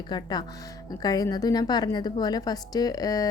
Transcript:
കേട്ടോ. കഴിയുന്നതും ഞാൻ പറഞ്ഞതുപോലെ ഫസ്റ്റ്.